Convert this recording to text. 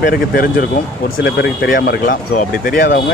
பேருக்கு தெரிஞ்சிருக்கும், ஒரு சில பேருக்கு தெரியாமல் இருக்கலாம். ஸோ அப்படி தெரியாதவங்க